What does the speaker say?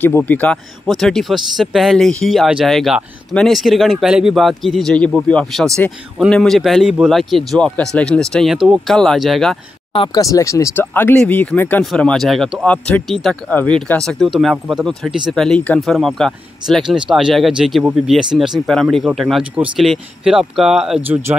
बोपी का वो 31 से पहले ही आ जाएगा। तो मैंने इसके रिगार्डिंग पहले भी बात की थी जेके बोपी ऑफिशियल से, उन्होंने मुझे पहले ही बोला कि जो आपका सिलेक्शन लिस्ट है तो वो कल आ जाएगा, आपका सिलेक्शन लिस्ट अगले वीक में कंफर्म आ जाएगा। तो आप 30 तक वेट कर सकते हो। तो मैं आपको बता दूं 30 से पहले ही कंफर्म आपका सिलेक्शन लिस्ट आ जाएगा JK BOPI BSc nursing paramedical technology course के लिए। फिर आपका जो